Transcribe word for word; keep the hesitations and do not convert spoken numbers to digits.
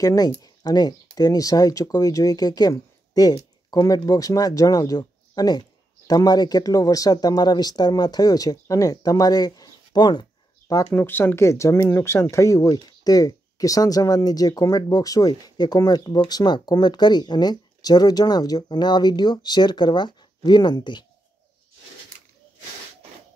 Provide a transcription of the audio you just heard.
કે નહીં અને તેની સહાય ચૂકવવી જોઈએ કે કેમ તે કોમેન્ટ બોક્સમાં જણાવજો. અને તમારે કેટલો વરસાદ તમારા વિસ્તારમાં થયો છે અને તમારે પણ પાક નુકસાન કે જમીન નુકસાન થયું હોય તે કિસાન સંવાદની જે કોમેન્ટ બોક્સ હોય એ કોમેન્ટ બોક્સમાં કોમેન્ટ કરી અને જરૂર જણાવજો અને આ વિડીયો શેર કરવા વિનંતી.